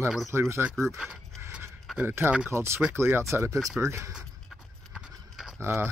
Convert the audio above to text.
I would have played with that group in a town called Sewickley outside of Pittsburgh.